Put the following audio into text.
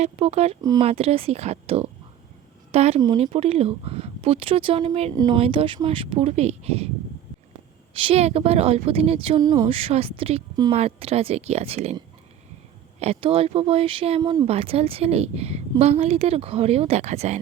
এক প্রকার মাদ্রাসি খাদ্য। তার মনে পড়িল, পুত্র জন্মের 9-10 মাস পূর্বে সে একবার অল্পদিনের জন্য সস্ত্রীক মাদ্রাজে গিয়াছিলেন। এত অল্প বয়সে এমন বাচাল ছেলে বাঙালিদের ঘরেও দেখা যায়।